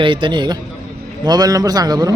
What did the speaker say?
इथं नाही आहे का? मोबाईल नंबर सांगा बरं.